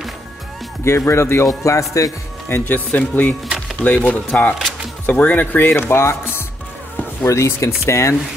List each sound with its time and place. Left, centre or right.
0.8 s speech: left
2.5 s speech: left